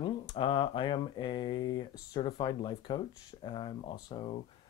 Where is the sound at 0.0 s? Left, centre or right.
Centre.